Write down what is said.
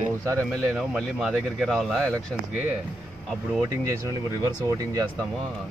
ఒకసారి ఎమ్మెల్యే అయినావు, మళ్ళీ మా దగ్గరికి రావాలా ఎలక్షన్స్కి, అప్పుడు ఓటింగ్ చేసిన వాళ్ళు ఇప్పుడు రివర్స్ ఓటింగ్ చేస్తాము.